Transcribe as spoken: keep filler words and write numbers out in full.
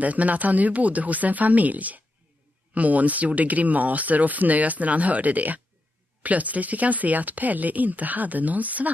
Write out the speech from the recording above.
Men att han nu bodde hos en familj. Måns gjorde grimaser och fnös när han hörde det. Plötsligt fick han se att Pelle inte hade någon svans.